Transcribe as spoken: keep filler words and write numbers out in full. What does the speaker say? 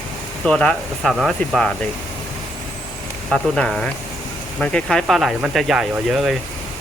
ตัวละสามร้อยสิบบาทเอง ปลาตุหนา มันคล้ายๆปลาไหลมันจะใหญ่กว่าเยอะเลย